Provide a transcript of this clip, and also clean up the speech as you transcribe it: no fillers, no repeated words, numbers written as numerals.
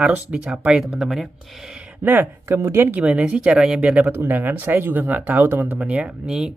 Harus dicapai teman-teman ya. Nah, kemudian gimana sih caranya biar dapat undangan? Saya juga nggak tahu teman-teman ya. Ini